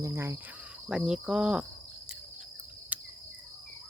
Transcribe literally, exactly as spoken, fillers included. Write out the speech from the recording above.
ยังไง วันนี้ก็